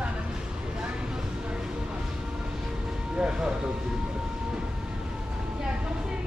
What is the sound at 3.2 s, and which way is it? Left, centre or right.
Vehicle, centre.